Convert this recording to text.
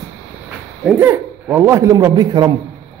انت والله اللي مربيك يا رمبو.